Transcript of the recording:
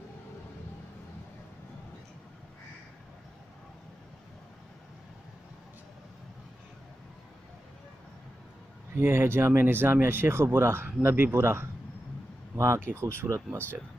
यह है जामिया निज़ामिया शेखपुरा नबीपुरा, वहाँ की खूबसूरत मस्जिद।